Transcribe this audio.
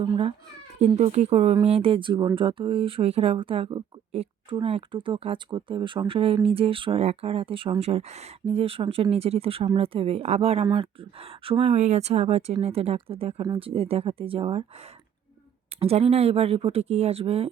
তোমরা। কিন্তু কী করবো, মেয়েদের জীবন যতই শরীর খারাপ থাকুক একটু না একটু তো কাজ করতে হবে। সংসারে নিজের একার হাতে সংসার, নিজের সংসার নিজেরই তো সামলাতে হবে। আবার আমার সময় হয়ে গেছে আবার চেন্নাইতে ডাক্তার দেখাতে যাওয়ার। জানি না এবার রিপোর্টে কী আসবে।